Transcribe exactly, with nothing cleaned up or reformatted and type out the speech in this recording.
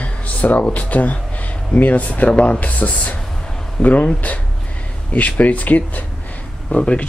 С работата. Мина се трабанта с грунт и шприцкит. Въпреки